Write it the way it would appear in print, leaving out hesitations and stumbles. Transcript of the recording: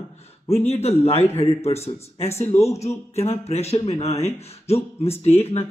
We need the light headed person, ऐसे लोग जो क्या नाम प्रेशर में ना आए, जो मिस्टेक ना।